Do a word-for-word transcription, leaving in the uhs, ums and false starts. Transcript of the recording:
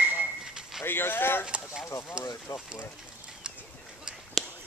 There you go, spare. That's a tough play, tough play.